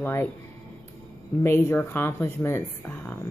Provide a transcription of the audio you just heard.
Like major accomplishments.